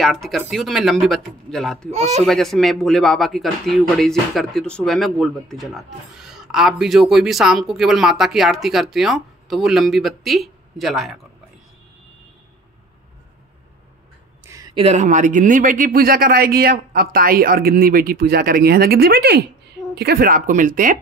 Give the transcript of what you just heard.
आरती करती हूँ तो मैं लंबी बत्ती जलाती हूँ, और सुबह जैसे मैं भोले बाबा की करती हूँ, गणेश जी की करती हूँ, तो सुबह मैं गोल बत्ती जलाती हूँ। आप भी जो कोई भी शाम को केवल माता की आरती करते हो तो वो लंबी बत्ती जलाया करो गाइस। इधर हमारी गिन्नी बेटी पूजा कराएगी, अब ताई और गिन्नी बेटी पूजा करेंगे, है ना गिन्नी बेटी? ठीक है, फिर आपको मिलते हैं।